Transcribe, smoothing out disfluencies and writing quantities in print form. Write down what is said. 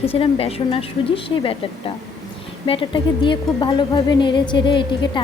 রেখেছিলাম বেসন আর সুজির সেই ব্যাটারটাকে দিয়ে খুব ভালোভাবে নেড়ে চেড়ে এটিকে।